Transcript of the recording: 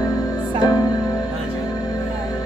Sal. Bence.